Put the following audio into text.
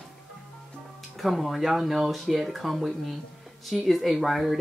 Come on, y'all know she had to come with me. She is a rider.